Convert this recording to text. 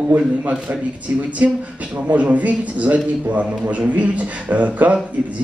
Угольные объективы тем, что мы можем видеть задний план, мы можем видеть, как и где.